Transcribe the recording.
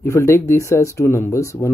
If we take this as two numbers, one